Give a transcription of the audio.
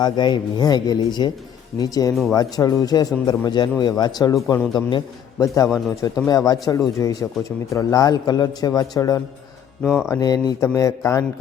આ ગાય વિહાઈ ગયેલી છે. નીચે એનું વાછરડું છે સુંદર મજાનું. એ વાછરડું પણ હું તમને બતાવવાનો છું. તમે આ વાછરડું જોઈ શકો છો મિત્રો, લાલ કલર છે વાછરડાનો અને એની તમે કાન.